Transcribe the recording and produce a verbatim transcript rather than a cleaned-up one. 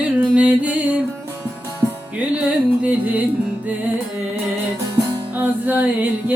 Düşürmedim gülüm dilimde, Azrail.